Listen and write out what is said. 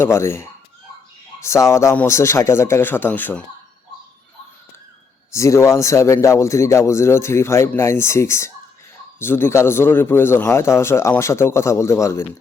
পারে। চাওয়া দাম হচ্ছে 60,000 টাকা শতাংশ। 01733003596। যদি কারো জরুরি প্রয়োজন হয়, তাহলে আমার সাথেও কথা বলতে পারবেন।